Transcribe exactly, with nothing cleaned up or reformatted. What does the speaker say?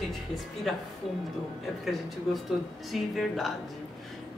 A gente respira fundo, é porque a gente gostou de verdade.